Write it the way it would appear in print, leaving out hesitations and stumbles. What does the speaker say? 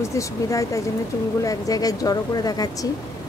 বুঝতে সুবিধা হয়, তাই জন্য চুলগুলো এক জায়গায় জড়ো করে দেখাচ্ছি।